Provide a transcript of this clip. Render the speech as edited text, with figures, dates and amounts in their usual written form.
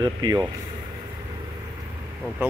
Pior. Então.